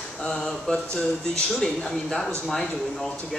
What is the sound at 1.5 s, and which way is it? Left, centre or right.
Speech, centre.